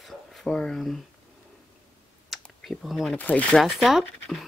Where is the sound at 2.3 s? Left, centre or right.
Centre.